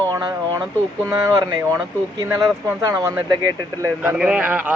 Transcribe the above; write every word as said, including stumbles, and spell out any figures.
ഓണം ഓണം തൂക്കുന്ന പറഞ്ഞേ, ഓണം തൂക്കി എന്നുള്ള റെസ്പോൺസ് ആണോ വന്നിട്ട് കേട്ടിട്ടുള്ളത്? എന്താണ്? അങ്ങനെ.